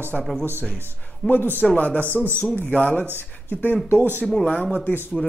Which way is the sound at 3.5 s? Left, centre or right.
Left.